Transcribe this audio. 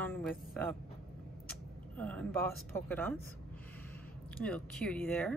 With embossed polka dots. Little cutie there.